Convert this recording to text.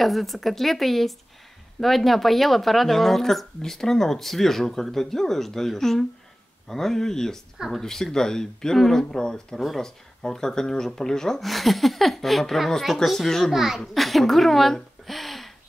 Оказывается, котлеты есть. 2 дня поела, порадовала нас. Не, ну вот как ни странно, вот свежую, когда делаешь, даешь, она ее ест. Вроде всегда. И первый раз брала, и второй раз. А вот как они уже полежат, она прям настолько свежину Гурман.